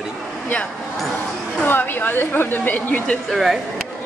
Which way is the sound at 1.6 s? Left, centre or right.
Left.